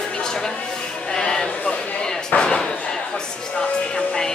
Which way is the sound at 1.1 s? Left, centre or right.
Centre.